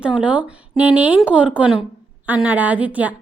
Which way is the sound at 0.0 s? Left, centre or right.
Centre.